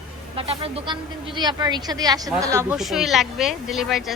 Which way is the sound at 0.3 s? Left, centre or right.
Centre.